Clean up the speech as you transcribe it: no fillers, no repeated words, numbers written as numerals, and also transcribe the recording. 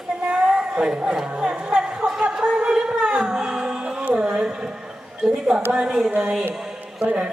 นะ ไปหนันจ๋า หนันขอกลับบ้านได้หรือเปล่า หนานจะได้กลับบ้านได้ยังไงป้าหนาน